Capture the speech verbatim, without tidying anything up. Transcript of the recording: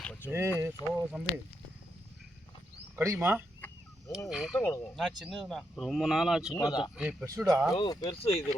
ஏய் சோ தம்பி, கடிக்குமா? ம், முத்தம் கொடுக்கும். நான் சின்னதுண்ணா. ரொம்ப நாள் ஆச்சு பார்த்து. ஏய், பெருசுடா. ஓ, பெருசு இது.